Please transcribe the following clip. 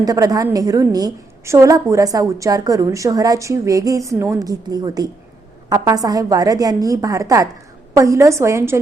पंतप्रधान नेहरूंनी शोलापूर असा उच्चार करून शहराची वेगळीच नोंद घेतली होती. आप्पासाहेब वारद यांनी भारतात पहिलं स्वयंचलित.